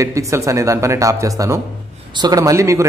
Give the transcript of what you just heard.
Dead pixels అనే దానిపైన tap చేస్తాను. సో ఇక్కడ మళ్ళీ మీకు